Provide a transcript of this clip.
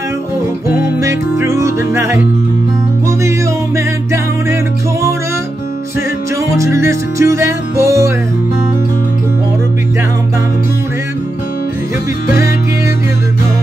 Or it won't make it through the night. Well, the old man down in the corner said, don't you listen to that boy. The water'll be down by the morning, and he'll be back in Illinois.